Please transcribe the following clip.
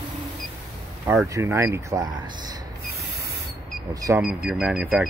R290 class of some of your manufacturers.